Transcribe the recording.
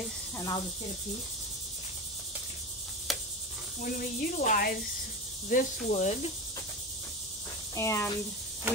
And I'll just get a piece. When we utilize this wood and we